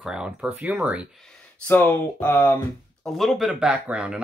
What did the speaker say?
Crown Perfumery. So, a little bit of background, and